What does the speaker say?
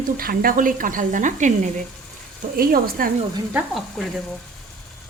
কিন্তু ঠান্ডা হলেই কাঁঠাল দানা টেনে নেবে। তো এই অবস্থায় আমি ওভেনটা অফ করে দেবো।